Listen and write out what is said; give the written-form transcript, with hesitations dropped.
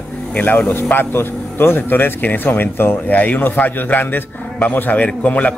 en el lado de Los Patos, todos los sectores que en este momento hay unos fallos grandes. Vamos a ver cómo la